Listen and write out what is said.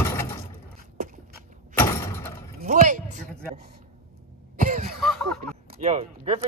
What? Yo, Griffin.